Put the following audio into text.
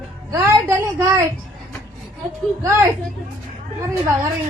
Guard, dali, guard. Guard. Ngari ba, ngari.